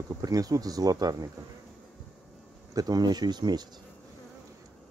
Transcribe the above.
Принесут из золотарника. Поэтому у меня еще есть месяц.